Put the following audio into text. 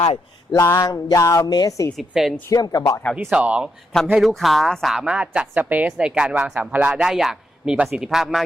รางยาวเมตร40 เซนเชื่อมกับเบาะแถวที่ 2ทำให้ลูกค้าสามารถจัด space ในการวางสัมภาระได้อย่างมีประสิทธิภาพมาก